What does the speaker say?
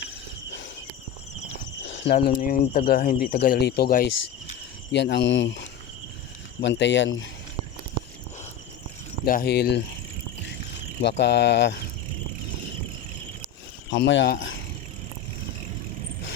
Lalo na yung taga hindi taga rito guys. Yan ang bantayan dahil baka mamaya.